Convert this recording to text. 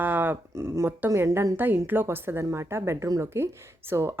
మొత్తం ఎండంతా ఇంట్లోకి వస్తుంది అనమాట, బెడ్రూమ్లోకి. సో.